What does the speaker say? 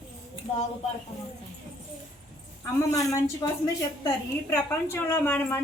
బాగుపడతాం అక్క. అమ్మ మన మంచి కోసమే చెప్తారు. ఈ ప్రపంచంలో మన